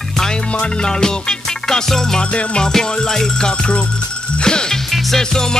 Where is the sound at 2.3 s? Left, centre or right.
Left.